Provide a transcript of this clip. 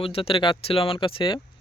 জাতের গাছ ছিল আমার কাছে।